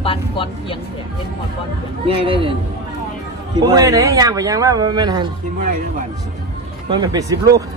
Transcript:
ปานก่อนเที่ยงแท้ เห็นฮอดก่อนเที่ยง ง่ายได้เลย ผมเมื่อยเลย ย่างไปย่างมา มันแม่นหั่น กินบ่ได้เลยบัด มันเป็น 10 โล